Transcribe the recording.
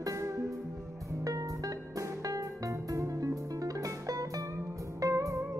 (no speech)